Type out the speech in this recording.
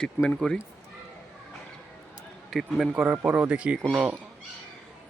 Treatment করি। Treatment করার পরেও দেখি কোনো